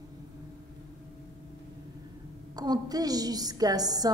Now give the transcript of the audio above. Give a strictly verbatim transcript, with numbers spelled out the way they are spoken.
Comptez jusqu'à cent.